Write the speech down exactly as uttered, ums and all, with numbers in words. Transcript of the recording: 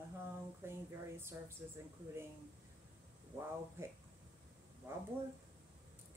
The home, clean various surfaces, including wallpaper, wallboard.